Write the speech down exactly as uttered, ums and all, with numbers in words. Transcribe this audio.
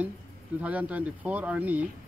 twenty twenty-four arni.